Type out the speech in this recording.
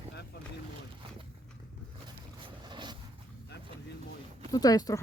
Tutaj jest trochę.